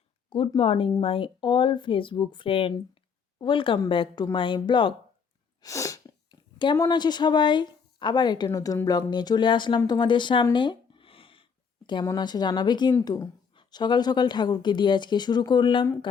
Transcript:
Good morning my all Facebook friend, welcome back to my blog. কেমন আছো সবাই? আবার একটা নতুন ব্লগ নিয়ে চলে আসলাম তোমাদের সামনে। কেমন আছো জানাবে কিন্তু। সকাল সকাল ঠাকুরকে দিয়ে আজকে শুরু করলাম।